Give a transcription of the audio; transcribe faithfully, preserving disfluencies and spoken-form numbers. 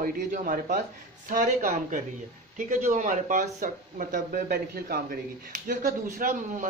है जो हमारे पास सारे काम कर रही है, ठीक है, जो हमारे पास मतलब बेनिफिशियल काम करेगी। जो इसका दूसरा।